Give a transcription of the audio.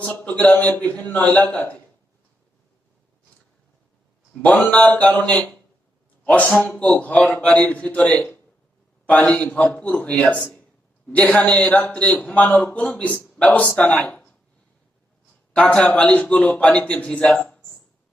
চট্টগ্রামের বিভিন্ন এলাকাতে বন্যার কারণে অসংখ্য ঘর বাড়ির ভিতরে পানি ভরপুর হয়ে আছে, যেখানে রাত্রে ঘুমানোর কোনো ব্যবস্থা নাই। কাঁথা বালিশগুলো পানিতে ভিজা।